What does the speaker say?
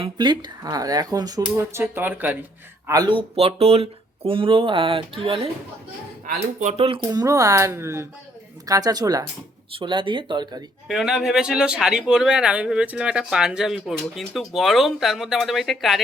Complete. আর এখন শুরু হচ্ছে তরকারি। আলু, পটল, কুমড়ো আর কি বলে, আলু, পটল, কুমড়ো আর কাঁচা ছোলা, ছোলা দিয়ে তরকারি। প্রেরণা ভেবেছিল শাড়ি পরবে আর আমি ভেবেছিলাম একটা পাঞ্জাবি পরবো, কিন্তু গরম, তার মধ্যে আমাদের বাড়িতে কারেন্ট।